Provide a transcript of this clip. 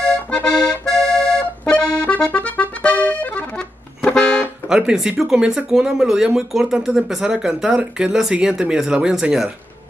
Al principio comienza con una melodía muy corta antes de empezar a cantar, que es la siguiente, miren, se la voy a enseñar.